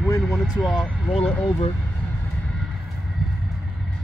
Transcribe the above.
Wind wanted to roll her over.